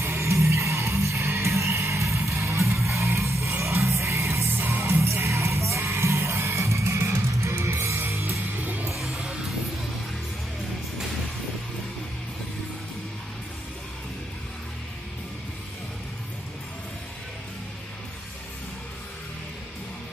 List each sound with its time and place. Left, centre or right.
0.0 s music: right
8.5 s music: right
8.9 s music: centre